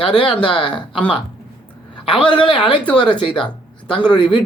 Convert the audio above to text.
யாரு? அந்த அம்மா. அவர்களை அழைத்து வர செய்தாள் தங்களுடைய வீட்டு.